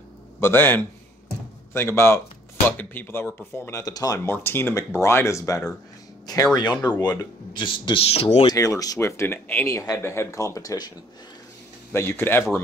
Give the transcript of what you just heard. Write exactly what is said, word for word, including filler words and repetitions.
But then, think about fucking people that were performing at the time. Martina McBride is better. Carrie Underwood just destroyed Taylor Swift in any head-to-head competition that you could ever